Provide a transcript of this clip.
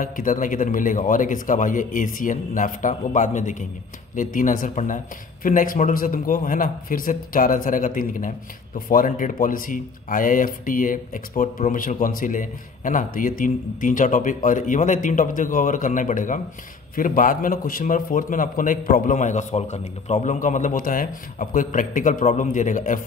किधर ना किधर मिलेगा। और एक इसका भाई है ACN NAFTA, वो बाद में देखेंगे। ये 3 आंसर पढ़ना है। फिर नेक्स्ट मॉड्यूल से तुमको है ना फिर से 4 आंसर आएगा, 3 लिखना है। तो foreign trade policy, IIFT है, export promotion council है ना। तो ये तीन चार टॉपिक, और ये मतलब 3 टॉपिक तो कवर करना ही पड़ेगा। फिर बाद में ना question number 4 में ना आपको ना एक प्रॉब्लम आएगा सॉल्व करने के लिए। प्रॉब्लम का मतलब होता है आपको एक प्रैक्टिकल प्रॉब्लम दे रहेगा।